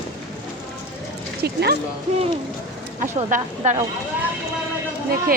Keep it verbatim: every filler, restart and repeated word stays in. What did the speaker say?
ঠিক না? হুম। আসো, দা দাঁড়াও দেখে।